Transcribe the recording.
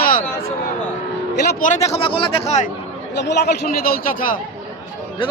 এলা পরে দেখাবা, গোলা দেখায়। এলা মূল আকর্ষণ রেজাউল চাচা।